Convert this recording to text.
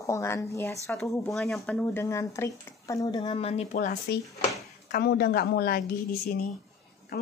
Kebohongan ya, suatu hubungan yang penuh dengan trik, penuh dengan manipulasi. Kamu udah nggak mau lagi di sini. Kamu.